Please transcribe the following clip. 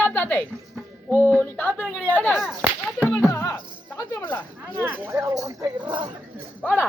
தாத்தை. ஓ, நீ தாத்தன் கிடையாது. தாத்திரமல்லா, தாத்திரமல்லா. வாடா.